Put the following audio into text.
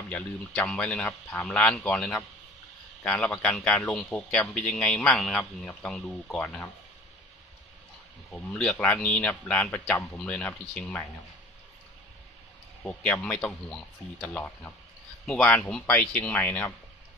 อย่าลืมจำไว้เลยนะครับ ถามร้านก่อนเลยนะครับ การรับประกันการลงโปรแกรมเป็นยังไงมั่งนะครับนี่ครับต้องดูก่อนนะครับ ผมเลือกร้านนี้นะครับ ร้านประจำผมเลยนะครับ ที่เชียงใหม่นะครับ โปรแกรมไม่ต้องห่วงฟรีตลอดนะครับ เมื่อวานผมไปเชียงใหม่นะครับ